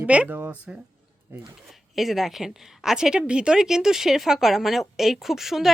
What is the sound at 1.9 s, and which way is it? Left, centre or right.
A woman's voice, centre.